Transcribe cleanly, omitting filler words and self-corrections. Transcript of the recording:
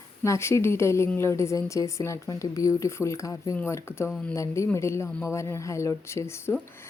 నక్షి డీటెయిలింగ్లో design చేసినటువంటి beautiful carving వర్క్తో ఉందండి. మిడిల్లో అమ్మవారిని హైలైట్ చేస్తూ.